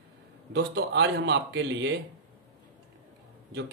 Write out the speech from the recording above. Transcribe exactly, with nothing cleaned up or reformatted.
दोस्तों, आज हम आपके लिए जो।